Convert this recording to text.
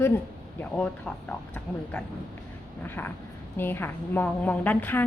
ขึ้น เดี๋ยวโอถอดออกจากมือกัน นะคะ นี่ค่ะ มองด้านข้าง